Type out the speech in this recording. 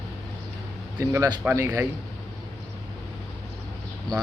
3 glass পানি খাই।